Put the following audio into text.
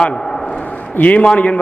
ஈமான்.